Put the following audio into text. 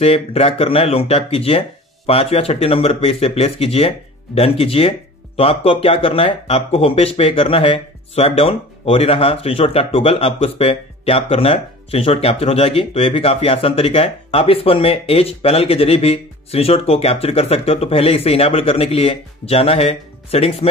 Drag करना है, long tap कीजिए, 5वें या छठे नंबर पे इसे प्लेस कीजिए, डन कीजिए। तो आपको अब क्या करना है, आपको होम पेज पे करना है स्वाइप डाउन और ये रहा स्क्रीनशॉट का टॉगल, आपको इस पे टैप करना है, स्क्रीनशॉट कैप्चर हो जाएगी। तो ये भी काफी आसान तरीका है। आप इस फोन में एज पैनल के जरिए भी स्क्रीनशॉट को कैप्चर कर सकते हो। तो पहले इसे इनेबल करने के लिए जाना है सेटिंग्स में।